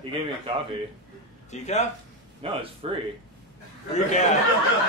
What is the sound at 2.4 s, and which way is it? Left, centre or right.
Speech, centre.